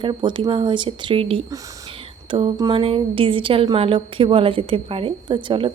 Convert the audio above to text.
প্রতিমা হয়েছে 3D, তো মানে ডিজিটাল মা লক্ষ্মী বলা যেতে পারে। তো চলো।